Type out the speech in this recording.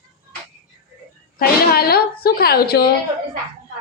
ખાઈ લો, હાલો. શું ખાવ છો?